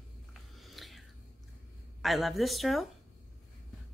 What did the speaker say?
I love this drill.